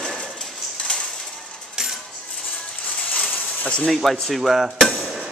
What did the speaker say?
That's a neat way to